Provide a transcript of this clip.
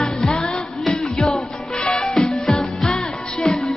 I love New York, senza pace.